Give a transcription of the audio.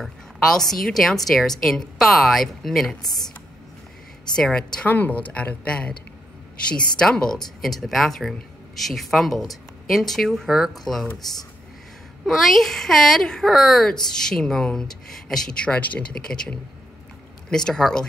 I'll see you downstairs in 5 minutes. Sarah tumbled out of bed. She stumbled into the bathroom. She fumbled into her clothes. My head hurts, she moaned as she trudged into the kitchen. Mr. Hartwell